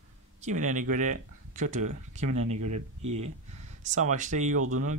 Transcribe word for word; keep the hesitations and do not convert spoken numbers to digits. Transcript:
Kimilerine göre kötü, kimilerine göre iyi. Savaşta iyi olduğunu.